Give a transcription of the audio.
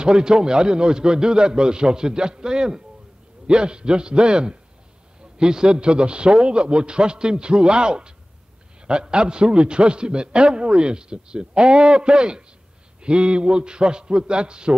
What he told me. I didn't know he was going to do that, Brother Schultz said, just then. Yes, just then. He said, to the soul that will trust him throughout, and absolutely trust him in every instance, in all things, he will trust with that soul.